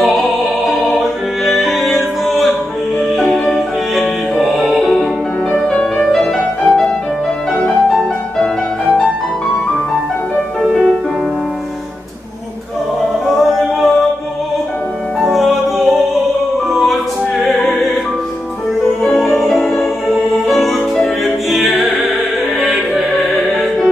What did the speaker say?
Morir voglio. Tu ch'hai la bocca dolce più che miele.